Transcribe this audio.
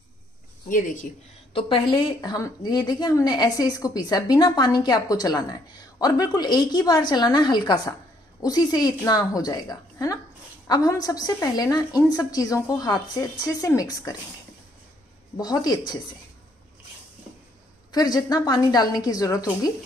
ये देखिए, तो पहले हम ये देखिए हमने ऐसे इसको पीसा, बिना पानी के आपको चलाना है और बिल्कुल एक ही बार चलाना है, हल्का सा, उसी से इतना हो जाएगा, है ना। अब हम सबसे पहले ना इन सब चीज़ों को हाथ से अच्छे से मिक्स करेंगे, बहुत ही अच्छे से। फिर जितना पानी डालने की ज़रूरत होगी।